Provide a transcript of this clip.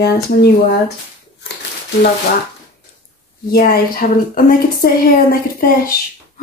Yeah, it's my new word. Love that. Yeah, you could have and they could sit here and they could fish.